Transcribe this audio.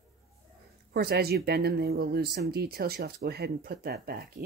Of course, as you bend them, they will lose some details. You'll have to go ahead and put that back